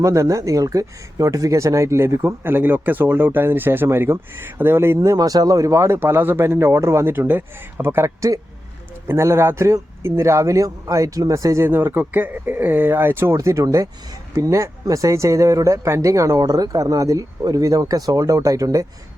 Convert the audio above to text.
തന്നെ നിങ്ങൾക്ക് നോട്ടിഫിക്കേഷനായിട്ട് ലഭിക്കും, അല്ലെങ്കിൽ ഒക്കെ സോൾഡ് ഔട്ട് ആയതിനു ശേഷമായിരിക്കും. അതേപോലെ ഇന്ന് മാഷാ അല്ലാഹ് ഒരുപാട് പലാസോ പാൻറ്റിന്റെ ഓർഡർ വന്നിട്ടുണ്ട്. അപ്പോൾ കറക്റ്റ് ഇന്നലെ രാത്രിയും ഇന്ന് രാവിലെയും ആയിട്ടുള്ള മെസ്സേജ് ചെയ്യുന്നവർക്കൊക്കെ അയച്ചു കൊടുത്തിട്ടുണ്ട്. പിന്നെ മെസ്സേജ് ചെയ്തവരുടെ പെൻഡിങ് ആണ് ഓർഡർ, കാരണം അതിൽ ഒരുവിധമൊക്കെ സോൾഡ് ഔട്ട് ആയിട്ടുണ്ട്.